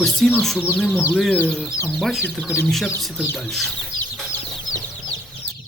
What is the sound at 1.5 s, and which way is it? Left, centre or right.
Speech, centre.